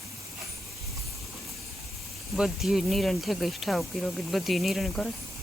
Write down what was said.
બધી નિરણ થઈ ગઈ, ઠાવ કર્યો કે બધી નિરણ કરે.